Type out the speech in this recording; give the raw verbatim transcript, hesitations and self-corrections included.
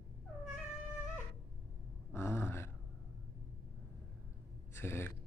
Ah, se ve.